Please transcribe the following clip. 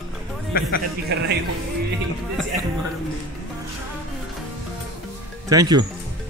Thank you.